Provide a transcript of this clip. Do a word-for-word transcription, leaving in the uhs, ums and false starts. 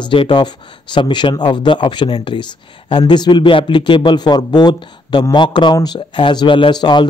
Date of submission of the option entries, and this will be applicable for both the mock rounds as well as all.